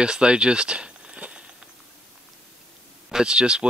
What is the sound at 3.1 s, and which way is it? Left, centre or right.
Speech, centre.